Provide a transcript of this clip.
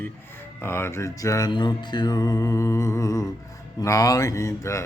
আর যেন কেউ নাহি।